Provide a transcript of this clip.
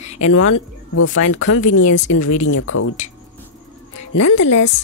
and one will find convenience in reading your code. Nonetheless,